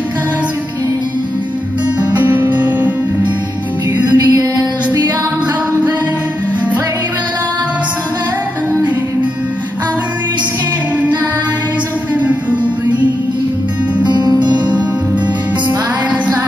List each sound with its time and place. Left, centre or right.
2.2 s music: right
4.1 s music: right
12.2 s music: centre
14.0 s music: right